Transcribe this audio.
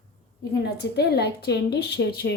ఇవి నచ్చితే లైక్ చేయండి, షేర్ చేయండి.